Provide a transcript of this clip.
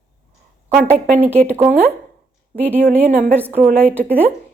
Contact பண்ணி கேட்டுக்கோங்க. வீடியோலேயும் number scroll ஆகிட்டு இருக்குது.